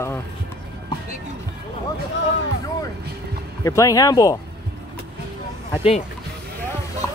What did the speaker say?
You're playing handball, I think.